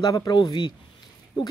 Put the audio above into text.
Dava para ouvir. O que